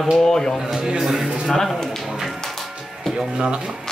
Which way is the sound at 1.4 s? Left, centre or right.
Centre.